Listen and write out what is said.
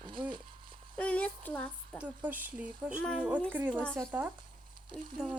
Ви Ну, не страшно. То пошли, пошли. Мам, не Открилося, так? Давай.